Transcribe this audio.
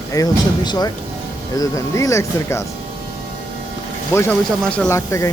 এই হচ্ছে বিষয়। এই যে দেন রিল্যাক্সের কাজ, বৈশা বৈশা মাসে লাখ টাকা।